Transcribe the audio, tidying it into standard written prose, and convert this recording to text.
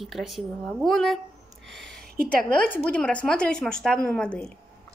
Красивые вагоны. Итак, давайте будем рассматривать масштабную модель.